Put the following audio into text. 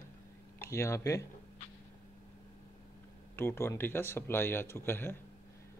कि यहाँ पे 220 का सप्लाई आ चुका है।